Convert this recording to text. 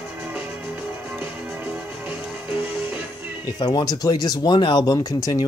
If I want to play just one album continuously,